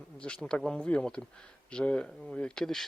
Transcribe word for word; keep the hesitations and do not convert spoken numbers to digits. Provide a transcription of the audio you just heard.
Zresztą tak wam mówiłem o tym, że mówię, kiedyś.